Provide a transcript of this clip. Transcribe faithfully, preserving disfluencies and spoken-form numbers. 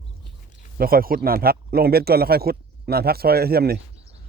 แล้วค่อยขุดนานพัก ลงเบ็ดก่อนแล้วค่อยขุดนานพักซอยเทียมนี่.